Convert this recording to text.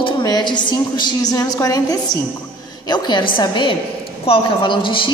Outro mede 5x menos 45. Eu quero saber qual que é o valor de x.